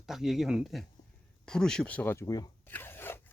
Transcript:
딱 얘기하는데 버릇이 없어가지고요.